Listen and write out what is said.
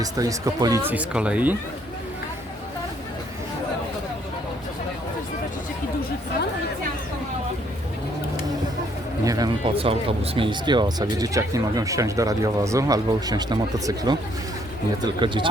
Stoisko policji z kolei. Nie wiem, po co autobus miejski, o sobie dzieciaki mogą wsiąść do radiowozu albo usiąść na motocyklu. Nie tylko dzieci.